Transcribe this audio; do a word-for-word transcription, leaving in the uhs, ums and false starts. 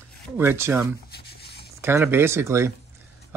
Which um, kind of basically.